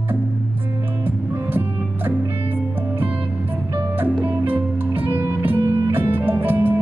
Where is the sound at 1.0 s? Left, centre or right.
Right.